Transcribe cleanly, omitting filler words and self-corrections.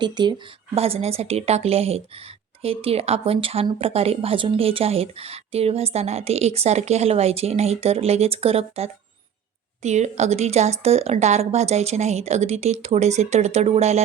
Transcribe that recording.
तीळ भाजण्यासाठी टाकले आहेत. हे तीळ आपण छान प्रकारे भाजून घ्यायचे आहेत. तीळ भाजताना ते एकसारखे हलवायचे, नाहीतर लगेच करपतात. तीळ अगदी जास्त डार्क भाजायचे नाहीत, अगदी ते थोडेसे तडतड उडायला.